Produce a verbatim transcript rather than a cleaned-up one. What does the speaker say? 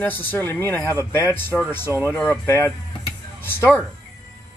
Necessarily mean I have a bad starter solenoid or a bad starter.